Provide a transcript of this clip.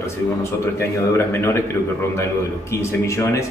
Recibimos nosotros este año de obras menores, creo que ronda algo de los 15 millones.